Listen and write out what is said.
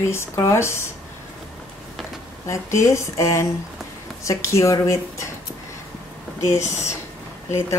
Crisscross like this and secure with this little.